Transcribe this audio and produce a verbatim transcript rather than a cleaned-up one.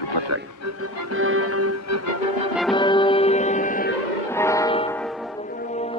One second.